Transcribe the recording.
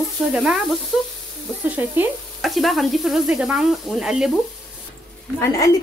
بصوا يا جماعة، بصوا شايفين. دلوقتي بقى هنضيف الرز يا جماعة ونقلبه، هنقلب.